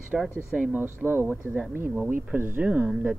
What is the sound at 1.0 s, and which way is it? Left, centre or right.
Speech, right.